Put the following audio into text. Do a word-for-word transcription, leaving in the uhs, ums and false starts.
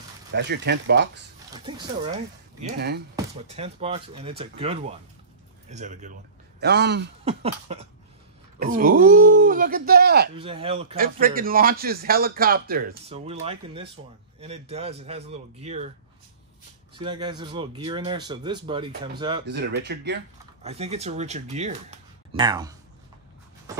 That's your tenth box? I think so, right? Yeah. Okay. That's my tenth box, and it's a good one. Is that a good one? Um. It's, ooh, look at that. There's a helicopter. It freaking launches helicopters. So we're liking this one. And it does. It has a little gear. See that, guys? There's a little gear in there. So this buddy comes up. Is it a Richard Gere? I think it's a Richard Gere. Now,